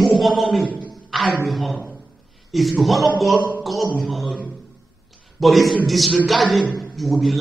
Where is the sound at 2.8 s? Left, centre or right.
Centre.